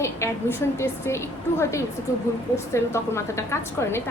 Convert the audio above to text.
Admission টেস্টে একটু হয়তো এমসিকিউ ভুল করছেন, তখন মাথাটা কাজ করে নাই।